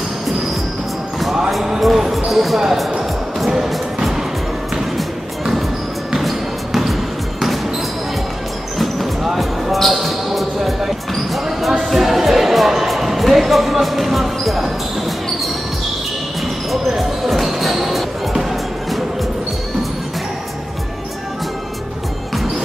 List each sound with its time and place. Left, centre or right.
1.5 s speech: centre
3.0 s music: centre
8.7 s basketball bounce: centre
11.8 s music: centre
16.8 s basketball bounce: centre